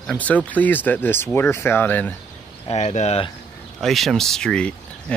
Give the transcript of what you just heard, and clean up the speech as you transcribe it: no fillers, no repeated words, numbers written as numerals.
I'm so pleased that this water fountain at Isham Street